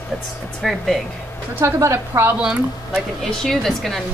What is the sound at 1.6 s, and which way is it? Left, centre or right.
Speech, right.